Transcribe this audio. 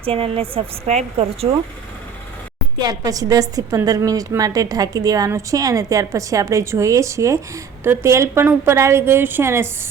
ચેનલને સબસ્ક્રાઈબ કરજો. ત્યાર પછી 10થી 15 મિનિટ માટે ઢાંકી દેવાનું છે અને ત્યાર પછી આપણે જોઈએ છીએ તો તેલ પણ ઉપર આવી ગયું છે અને.